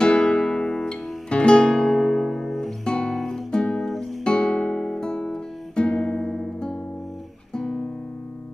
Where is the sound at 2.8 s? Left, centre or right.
Centre.